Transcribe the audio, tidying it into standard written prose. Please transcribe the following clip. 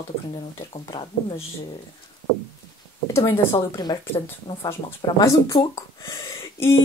Por ainda não ter comprado, mas eu também ainda só li o primeiro, portanto não faz mal esperar mais um pouco. E